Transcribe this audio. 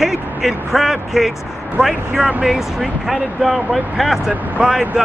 Cake and crab cakes right here on Main Street, kind of down right past it by the